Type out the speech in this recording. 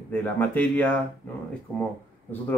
De la materia, ¿no? Es como nosotros.